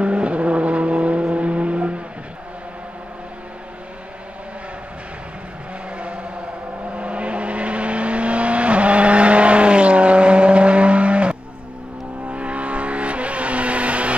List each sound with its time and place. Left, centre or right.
0.0 s vehicle: right
5.9 s vehicle: right